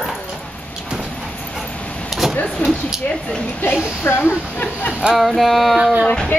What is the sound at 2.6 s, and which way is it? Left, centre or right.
Speech, left.